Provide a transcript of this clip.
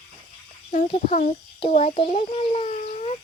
น้องจะพองตัวตัวเล็กน่ารัก